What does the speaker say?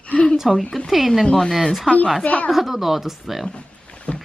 저기 끝에 있는 거는 사과, 사과도 넣어줬어요.